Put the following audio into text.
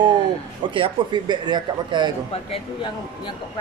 Okey, apa feedback dia akak pakai tu? Pakai tu yang.